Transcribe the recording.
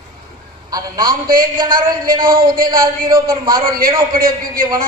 अने नाम तो एक जणा रो लेणो हो, उदयलाल जी रो, पर मारो लेणो पड़्यो क्योंकि वणा।